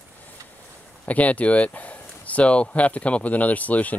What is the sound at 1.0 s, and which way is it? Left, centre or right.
Speech, left.